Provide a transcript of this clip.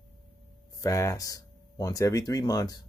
Fast once every 3 months.